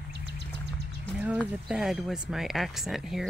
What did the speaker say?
No, the bed was my accent here.